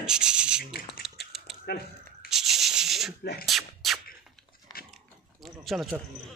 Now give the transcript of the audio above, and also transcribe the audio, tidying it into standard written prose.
चलो चलो।